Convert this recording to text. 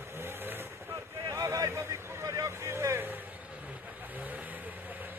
Dawaj, bo mi kurwa nie mam siły!